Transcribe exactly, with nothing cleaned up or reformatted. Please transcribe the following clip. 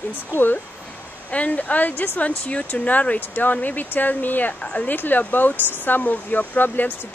In school. And I just want you to narrow it down. Maybe tell me a, a little about some of your problems to